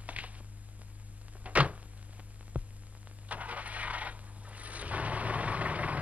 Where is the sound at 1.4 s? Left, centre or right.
Right.